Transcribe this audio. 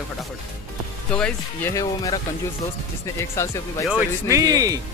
फटाफट। तो गाइस ये है वो मेरा कंजूस दोस्त जिसने एक साल से अपनी बाइक सर्विस नहीं की है।